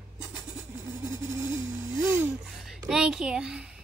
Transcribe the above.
Thank you.